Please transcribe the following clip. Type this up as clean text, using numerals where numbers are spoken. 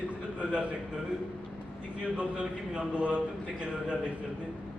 Özel sektörü 292 milyon dolara tüm tekeli özelleştirdi.